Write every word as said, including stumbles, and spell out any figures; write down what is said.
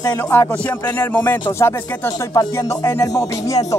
Te lo hago siempre en el momento, sabes que te estoy partiendo en el movimiento.